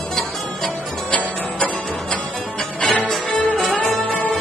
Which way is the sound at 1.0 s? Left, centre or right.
Left.